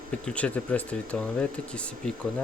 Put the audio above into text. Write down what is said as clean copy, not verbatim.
Підключити пристрій та оновити TCP Connect.